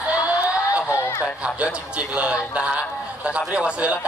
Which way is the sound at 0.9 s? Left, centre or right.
Left.